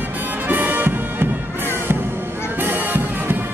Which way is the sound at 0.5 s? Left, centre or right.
Right.